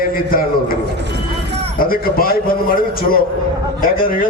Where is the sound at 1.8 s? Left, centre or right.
Left.